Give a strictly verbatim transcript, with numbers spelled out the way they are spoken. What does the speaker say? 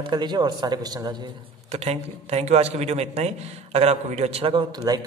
कर लीजिए और सारे क्वेश्चन आ जाइए। तो thank you thank you आज के वीडियो में इतना ही। अगर आपको वीडियो अच्छा लगा हो तो लाइक।